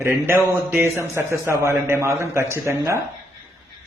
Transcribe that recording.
రెండవ ఉద్దేశం సక్సెస్ అవ్వాలంటే మాత్రం ఖచ్చితంగా.